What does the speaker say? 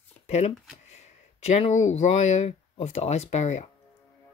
Pelham, General Ryo of the Ice Barrier.